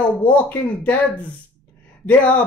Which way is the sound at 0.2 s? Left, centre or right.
Centre.